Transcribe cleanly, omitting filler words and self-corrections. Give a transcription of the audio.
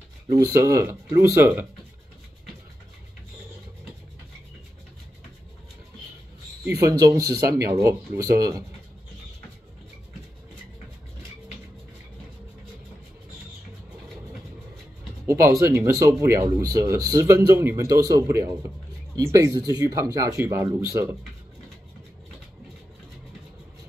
Loser，loser。1分钟13秒咯，鲁蛇。我保证你们受不了鲁蛇，10分钟你们都受不了了，一辈子继续胖下去吧，鲁蛇。